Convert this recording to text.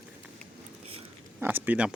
Зараз підемо.